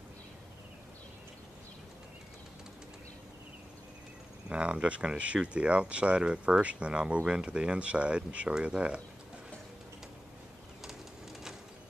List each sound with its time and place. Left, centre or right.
4.5 s speech: right